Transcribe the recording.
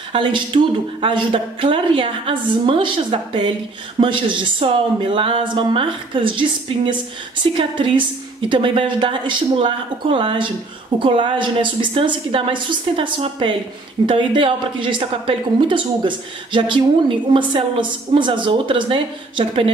Além de tudo, ajuda a clarear as manchas da pele, manchas de sol, melasma, marcas de espinhas, cicatriz, e também vai ajudar a estimular o colágeno. O colágeno é a substância que dá mais sustentação à pele, então é ideal para quem já está com a pele com muitas rugas, já que une umas células umas às outras, né? Já que